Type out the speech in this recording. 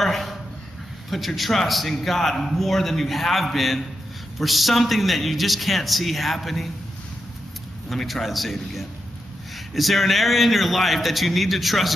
Put your trust in God more than you have been for something that you just can't see happening? Let me try to say it again. Is there an area in your life that you need to trust